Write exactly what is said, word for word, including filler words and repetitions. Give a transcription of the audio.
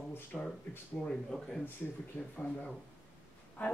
We'll start exploring it Okay. and see if we can't find out.